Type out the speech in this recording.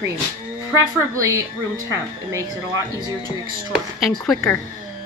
Cream. Preferably room temp. It makes it a lot easier to extract. And quicker.